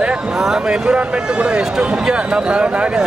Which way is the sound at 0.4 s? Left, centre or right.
Centre.